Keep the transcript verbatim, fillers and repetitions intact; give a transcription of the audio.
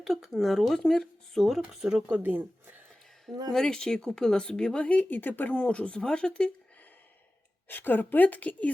На розмір сорок сорок один. Нарешті я купила собі ваги і тепер можу зважити шкарпетки. І